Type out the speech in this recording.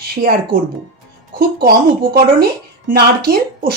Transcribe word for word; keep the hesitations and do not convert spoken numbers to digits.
Share করব। খুব কম উপকরণে নারকেল ও।